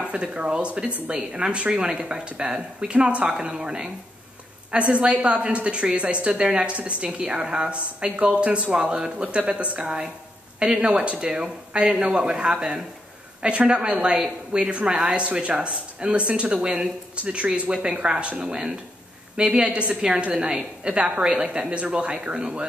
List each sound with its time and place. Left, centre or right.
0.0 s a woman's voice: right
4.6 s a woman's voice: right